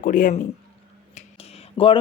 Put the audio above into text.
করি আমি। গরম।